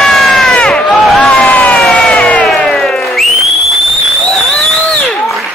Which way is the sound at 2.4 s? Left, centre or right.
Centre.